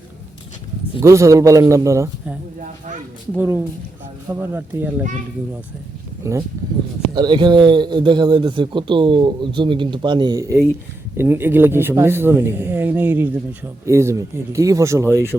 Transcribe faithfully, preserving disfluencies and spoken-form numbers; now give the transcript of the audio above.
গরু ছাগল পালেন না আপনারা? হ্যাঁ, গরু সবার বাড়িতে আল্লাহ গরু আছে। না? গরু আছে। আর এখানে দেখা যাইতেছে কত জমি কিন্তু পানি, এই এগুলা কি সব নিচু জমি নাকি? এই ইরিশ জমি সব। এই জমি কি কি ফসল হয় এইসব?